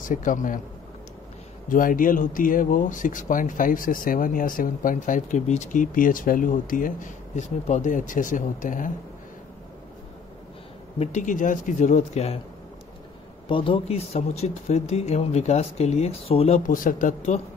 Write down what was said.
से कम है। जो आइडियल होती है वो 6.5 से 7 या 7.5 के बीच की पीएच वैल्यू होती है, जिसमें पौधे अच्छे से होते हैं। मिट्टी की जांच की ज़रूरत क्या है? पौधों की समुचित वृद्धि एवं विकास के लिए 16 पोषक तत्व।